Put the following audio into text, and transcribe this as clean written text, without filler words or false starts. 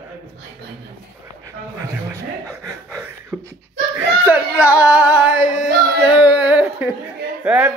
Surprise!